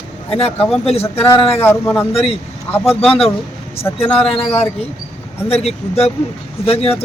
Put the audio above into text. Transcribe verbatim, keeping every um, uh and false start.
అయినా కవ్వంపల్లి సత్యనారాయణ గారు మన అందరి ఆపద్బాంధవుడు. సత్యనారాయణ గారికి అందరికీ కృతజ్ఞ కృతజ్ఞత.